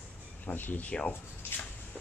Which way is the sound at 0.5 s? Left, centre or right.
Left.